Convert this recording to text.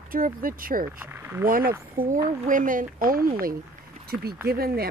Of the church, one of four women only to be given that.